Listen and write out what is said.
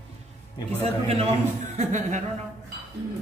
Quizás porque no vamos. I don't know.